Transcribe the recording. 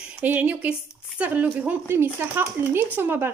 يعني وكيستغلوا بهم المساحة اللي نتوما.